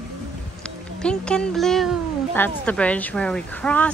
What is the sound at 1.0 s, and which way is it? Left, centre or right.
Speech, centre.